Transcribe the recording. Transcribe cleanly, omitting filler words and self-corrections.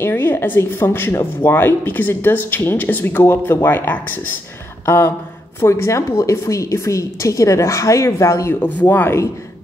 Area as a function of y, because it does change as we go up the y-axis. For example, if we take it at a higher value of y,